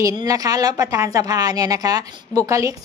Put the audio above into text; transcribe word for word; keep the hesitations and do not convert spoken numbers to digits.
นะคะแล้วประธานสภาเนี่ยนะคะบุคลิก